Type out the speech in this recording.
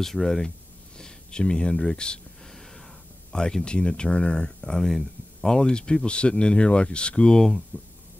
Redding, Jimi Hendrix, Ike and Tina Turner. I mean, all of these people sitting in here like a school.